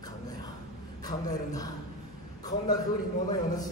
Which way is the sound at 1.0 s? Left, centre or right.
Centre.